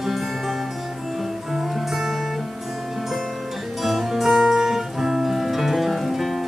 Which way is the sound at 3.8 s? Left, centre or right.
Centre.